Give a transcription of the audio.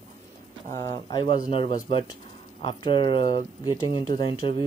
I was nervous, but after getting into the interview.